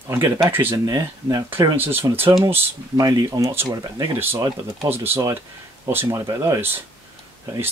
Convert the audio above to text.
I can get the batteries in there. Now clearances from the terminals, mainly I'm not so worried about the negative side, but the positive side, also worried about those. That needs